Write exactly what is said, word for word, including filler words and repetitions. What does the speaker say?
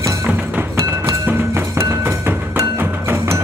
(no speech)